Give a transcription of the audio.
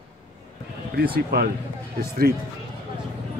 Principal Street.